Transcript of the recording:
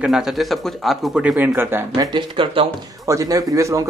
करना चाहते हो, सब कुछ आपके ऊपर डिपेंड करता है। मैं टेस्ट करता हूँ और जितने भी प्रीवियस लॉन्ग।